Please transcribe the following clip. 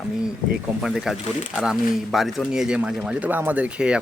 আমি এই কোম্পানিতে কাজ করি, আর আমি বাড়িতেও নিয়ে যাই মাঝে মাঝে, তবে আমাদের খেয়ে।